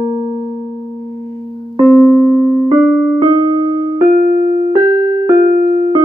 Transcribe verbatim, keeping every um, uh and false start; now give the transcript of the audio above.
(no speech)